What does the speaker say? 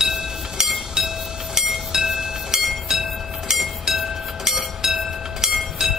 (no speech)